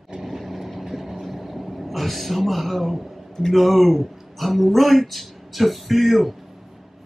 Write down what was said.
I somehow know I'm right to feel.